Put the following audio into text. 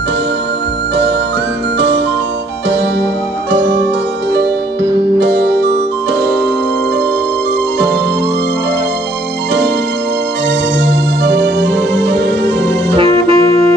(no speech)